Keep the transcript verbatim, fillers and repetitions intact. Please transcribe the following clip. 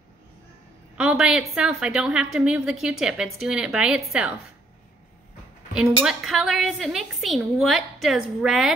All by itself. I don't have to move the Q-tip. It's doing it by itself. And what color is it mixing? What does red